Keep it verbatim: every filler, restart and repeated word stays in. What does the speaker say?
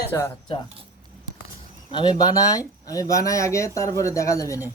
আচ্ছা আচ্ছা, আমি বানাই আমি বানাই আগে, তারপরে দেখা যাবে না।